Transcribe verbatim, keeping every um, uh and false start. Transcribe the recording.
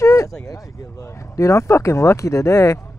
That's like extra good luck. Dude, I'm fucking lucky today.